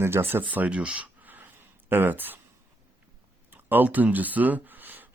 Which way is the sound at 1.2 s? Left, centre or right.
Right.